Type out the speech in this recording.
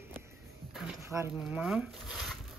Να το βγάλει η μαμά.